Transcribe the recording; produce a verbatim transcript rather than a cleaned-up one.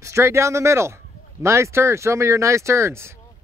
Straight down the middle. Nice turn. Show me your nice turns.